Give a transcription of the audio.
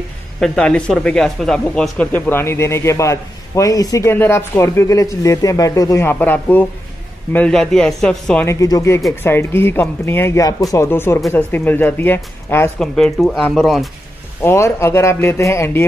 4500 रुपये के आसपास आपको कॉस्ट करते हैं पुरानी देने के बाद। वहीं इसी के अंदर आप स्कॉर्पियो के लिए लेते हैं बैटरी तो यहाँ पर आपको मिल जाती है SF sonic की, जो कि एक एक्साइड की ही कंपनी है। ये आपको 100-200 रुपये सस्ती मिल जाती है as compare to Amaron. और अगर आप लेते हैं NDA।